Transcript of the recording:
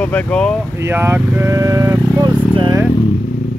Jak w Polsce.